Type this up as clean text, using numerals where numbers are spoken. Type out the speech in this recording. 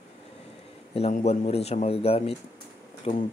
Ilang buwan mo rin siya magagamit. Kung